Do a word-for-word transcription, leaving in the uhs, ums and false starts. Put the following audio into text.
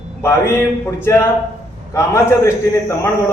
भावी पुढच्या कामाच्या दृष्टीने तम्मनगौडा.